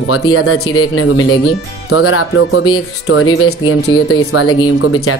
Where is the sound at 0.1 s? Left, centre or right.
Left.